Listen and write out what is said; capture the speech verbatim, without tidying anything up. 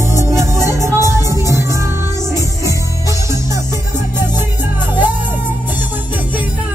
Que puedo olvidar. Sí, sí, una vueltecita, vueltecita. Una vueltecita.